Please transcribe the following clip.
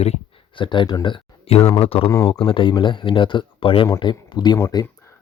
സെറ്റായിട്ടുണ്ട്. ഇത് നമ്മൾ തുറന്ന് നോക്കുന്ന ടൈമിൽ ഇതിന്റെ അകത്ത് പഴയ മുട്ടയും പുതിയ മുട്ടയും.